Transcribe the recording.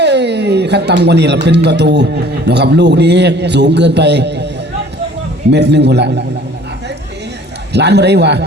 ขั้นต่ำกว่านี้ละเป็นประตูนะครับ ลูกนี้สูงเกินไป เม็ดหนึ่งคนละ ล้านมาได้วะ